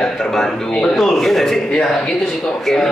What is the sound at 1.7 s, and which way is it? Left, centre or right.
Speech, centre.